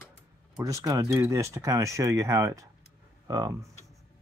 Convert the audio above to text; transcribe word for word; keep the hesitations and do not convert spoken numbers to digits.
We're just gonna do this to kind of show you how it um,